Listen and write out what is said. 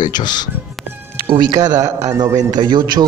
Hechos. Ubicada a 98